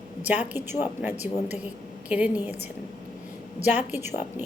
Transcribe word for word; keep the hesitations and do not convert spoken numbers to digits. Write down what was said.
যা কিছু আপনার জীবন থেকে কেড়ে নিয়েছেন, যা কিছু আপনি।